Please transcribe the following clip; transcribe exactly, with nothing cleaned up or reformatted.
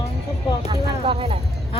เขาบอกที่ว่า กล้องให้หน่อย